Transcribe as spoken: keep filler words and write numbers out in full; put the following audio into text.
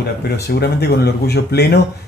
Pero seguramente con el orgullo pleno.